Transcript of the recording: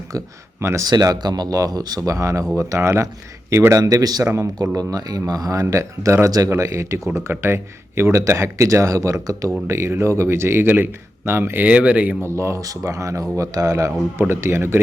മനസ്സിലാക്കാം. അള്ളാഹു സുബ്ഹാനഹു വതആല ഇവിടെ അന്ത്യവിശ്രമം കൊള്ളുന്ന ഈ മഹാന്റെ ദറജകളെ ഏറ്റിക്കൊടുക്കട്ടെ. ഇവിടുത്തെ ഹക്ക് ജാഹ് ബർക്കത്ത് കൊണ്ട് ഇരുലോക വിജയികളിൽ നാം ഏവരെയും അള്ളാഹു സുബ്ഹാനഹു വതആല ഉൾപ്പെടുത്തി.